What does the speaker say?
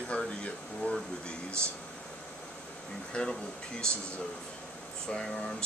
Hard to get bored with these incredible pieces of firearms.